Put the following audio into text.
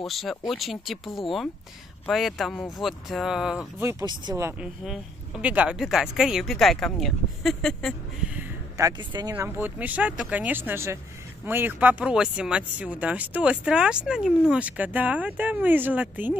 Очень тепло, поэтому вот выпустила. Угу. Убегай, убегай, скорее убегай ко мне. Так, если они нам будут мешать, то, конечно же, мы их попросим отсюда. Что, страшно немножко? Да, да, мои золотые.